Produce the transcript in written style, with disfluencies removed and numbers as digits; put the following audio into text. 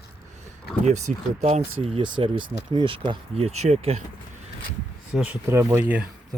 Є всі квитанції, є сервісна книжка, є чеки. Все, що треба, є.